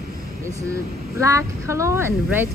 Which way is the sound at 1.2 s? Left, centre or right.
Centre.